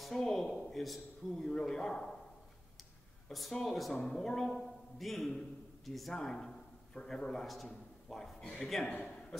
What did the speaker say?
Soul is who we really are. A soul is a moral being designed for everlasting life. Again, a